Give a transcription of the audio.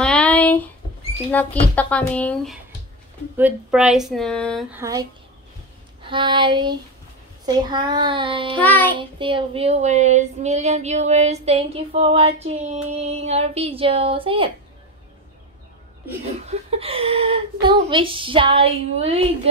Ay, nakita kaming good price na hi. Hi. Say hi. Hi. To your viewers, million viewers, thank you for watching our video. Say it. Don't be shy.